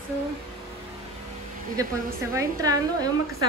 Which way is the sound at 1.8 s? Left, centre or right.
Centre.